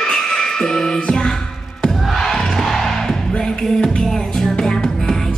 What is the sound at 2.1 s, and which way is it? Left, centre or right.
Music, centre.